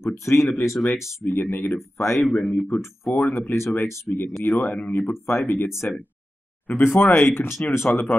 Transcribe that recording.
Put 3 in the place of x, we get negative 5. When we put 4 in the place of x, we get 0. And when we put 5, we get 7. Now, before I continue to solve the problem,